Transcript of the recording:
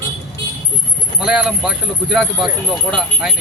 మలయాళం భాషల్లో, గుజరాతీ భాషల్లో కూడా ఆయన.